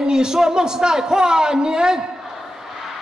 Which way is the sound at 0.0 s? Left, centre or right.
Right.